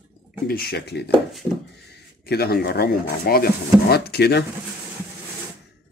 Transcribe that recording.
بالشكل ده كده. هنجربه مع بعض يا حضرات كده.